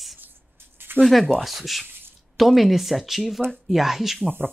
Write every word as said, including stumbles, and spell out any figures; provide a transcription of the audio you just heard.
Nos negócios, tome a iniciativa e arrisque uma proposta.